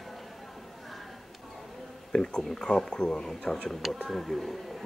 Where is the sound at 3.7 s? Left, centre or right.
Centre.